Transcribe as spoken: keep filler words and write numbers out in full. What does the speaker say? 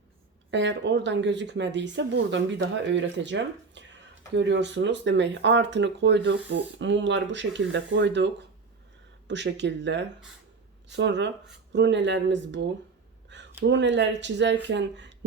Eğer oradan gözükmediyse buradan bir daha öğreteceğim. Görüyorsunuz. Demek artıni koyduk. Bu mumları bu şekilde koyduk. Bu şekilde. Sonra runelerimiz bu. Runeleri çizerken.